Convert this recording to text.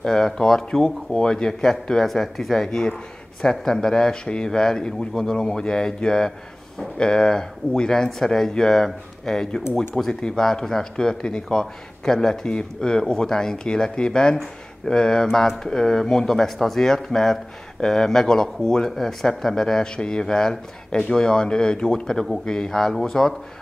Tartjuk, hogy 2017. szeptember 1-ével én úgy gondolom, hogy egy új rendszer, egy új pozitív változás történik a kerületi óvodáink életében. Már mondom ezt azért, mert megalakul szeptember 1-ével egy olyan gyógypedagógiai hálózat,